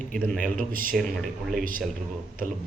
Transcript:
ಇದನ್ನು ಎಲ್ರಿಗೂ ಶೇರ್ ಮಾಡಿ, ಒಳ್ಳೆಯ ವಿಷಯ ಎಲ್ರಿಗೂ ತಲುಪ.